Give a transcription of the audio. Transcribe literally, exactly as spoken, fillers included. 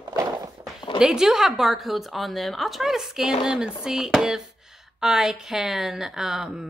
They do have barcodes on them. I'll try to scan them and see if I can um,